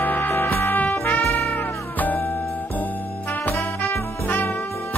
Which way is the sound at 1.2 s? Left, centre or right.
Left.